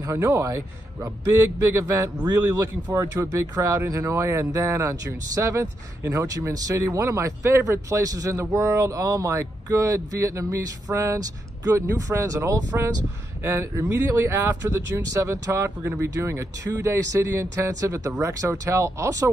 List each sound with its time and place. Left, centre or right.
0.0 s speech: right
1.6 s speech: right